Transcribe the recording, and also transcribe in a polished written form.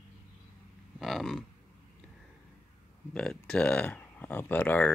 But up at our